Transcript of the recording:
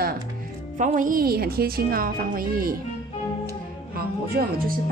防蚊液很贴心哦，防蚊液。好，我觉得我们就是。